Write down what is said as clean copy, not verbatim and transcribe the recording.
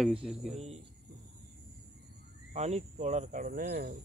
গেছে আর কি। ওই পানিত পড়ার কারণে।